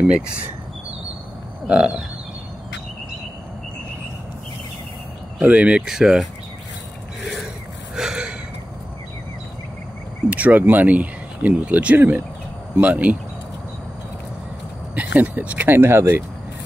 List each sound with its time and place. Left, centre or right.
1.7 s speech: centre
5.4 s speech: right
5.9 s speech: centre
7.9 s gasp: centre
10.3 s speech: right
15.0 s speech: right
15.7 s speech: right